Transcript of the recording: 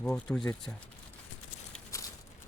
Вовтузяться.